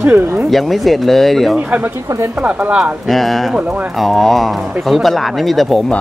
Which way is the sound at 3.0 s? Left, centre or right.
Centre.